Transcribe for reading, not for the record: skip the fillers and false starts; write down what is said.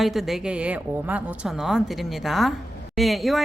아이도 4개에 55,000원 드립니다. 네, 이